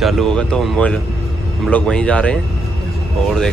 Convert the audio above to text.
चालू होगा, तो हम लोग वहीं जा रहे हैं। और देख।